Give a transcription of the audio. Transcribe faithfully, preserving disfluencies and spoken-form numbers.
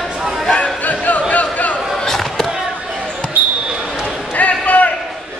Go, go, go, go.